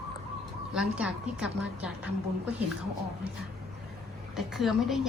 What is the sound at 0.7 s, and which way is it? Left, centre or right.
A woman's voice, centre.